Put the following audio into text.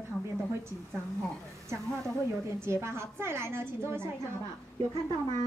旁边都会紧张吼，讲话都会有点结巴。好，再来呢，请这位帅哥好不好？有看到吗？